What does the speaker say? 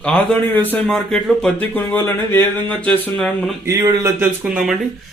ఆదోని వ్యవసాయ మార్కెట్లో పత్తి కొనుగోలు అనేది ఏ విధంగా చేస్తున్నారని మనం ఈ వీడియోలో తెలుసుకుందామండి.